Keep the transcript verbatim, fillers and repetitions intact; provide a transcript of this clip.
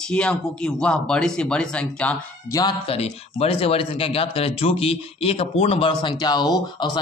छह अंकों की वह बड़ी से बड़ी संख्या ज्ञात करें, बड़ी से बड़ी संख्या ज्ञात करें जो कि एक पूर्ण वर्ग संख्या हो और।